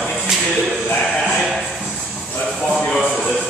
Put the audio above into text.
I think you did it with that guy. Let's walk you over to this.